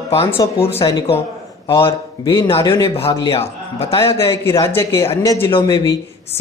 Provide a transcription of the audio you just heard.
500 पूर्व सैनिकों और वीर नारियों ने भाग लिया। बताया गया कि राज्य के अन्य जिलों में भी।